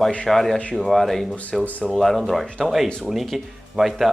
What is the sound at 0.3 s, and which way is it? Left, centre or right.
Speech, centre.